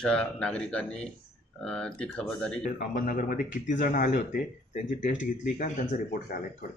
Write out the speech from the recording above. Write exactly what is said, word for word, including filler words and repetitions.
नागरिकांनी ती खबरदारी. अहमदनगरमध्ये किती जण आले होते, त्यांची टेस्ट घेतली का आणि त्यांचा रिपोर्ट काय आला थोडं?